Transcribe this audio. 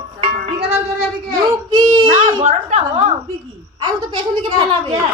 দিকে দাও জোরে এদিকে। না, গরমটা হোক। আর ও তো পেছন দিকে ফেলাবে।